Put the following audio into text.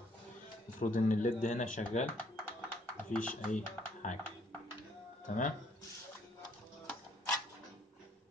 المفروض ان ال LED هنا شغال، مفيش اي حاجة. تمام.